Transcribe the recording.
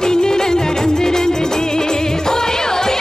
रंग रंग रंग दे।